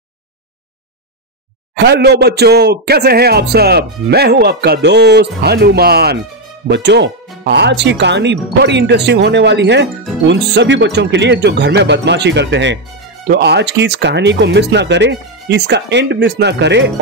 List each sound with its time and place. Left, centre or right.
1.8 s speech: right